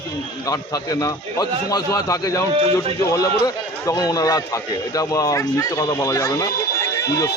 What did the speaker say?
Guard থাকে না, হয়তো সময় সময় থাকে, যেমন পুজো টুজো হলে পরে তখন ওনারা থাকে। এটা মিথ্যে কথা বলা যাবে না। পুজোর।